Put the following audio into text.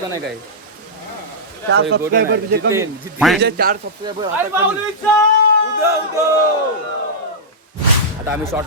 नाही काय. चार सबस्क्रायबर तुझे कमी, तुझे चार सबस्क्रायबर आता कमी. आता आम्ही शॉर्ट.